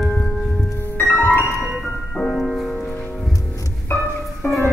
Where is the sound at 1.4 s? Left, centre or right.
Right.